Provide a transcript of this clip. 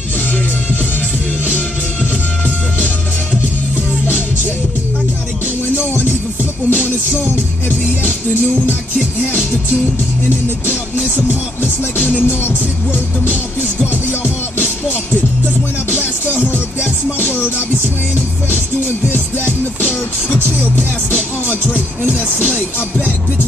I got it going on, even flip 'em on a song. Every afternoon I kick half the tune. And in the darkness I'm heartless, like when the knocks hit word to Marcus Garvey, I heartless sparked it. Cause when I blast the herb, that's my word. I be slaying them fast, doing this, that, and the third. But chill past the Andre and let's lay. I bag bitches.